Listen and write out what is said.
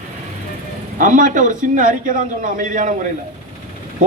அம்மாட்ட ஒரு சின்ன அறிக்கை தான் சொன்னோம் அமைதியான முறையில்.